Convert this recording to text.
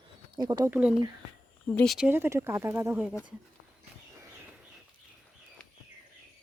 এই কটাও তুলে নিই, বৃষ্টি হয়েছে তো একটু কাদা কাদা হয়ে গেছে।